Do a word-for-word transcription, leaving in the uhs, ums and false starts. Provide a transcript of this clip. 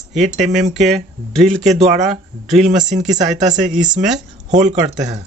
Eight M M के drill के द्वारा, ड्रिल मशीन की सहायता से इसमें होल करते हैं।